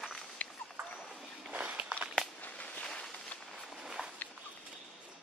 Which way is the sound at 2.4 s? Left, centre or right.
Left.